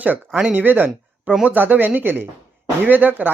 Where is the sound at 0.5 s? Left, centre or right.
Right.